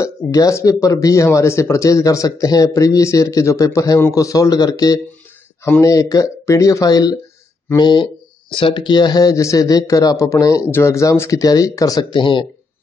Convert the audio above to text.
Gas paper भी हमारे से परचेज कर सकते हैं। प्रीवियस ईयर के जो पेपर हैं उनको सोल्व करके हमने एक PDF file में सेट किया है, जिसे देखकर आप अपने जो एग्ज़ाम्स की तैयारी कर सकते हैं।